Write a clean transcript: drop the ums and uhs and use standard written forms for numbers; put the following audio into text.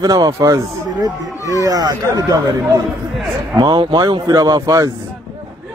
Na bafazi. Yeah, kali twaba ready. Mwayumfwila bafazi.